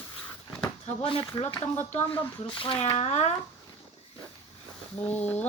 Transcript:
저번에 불렀던 것도 한번 부를 거야.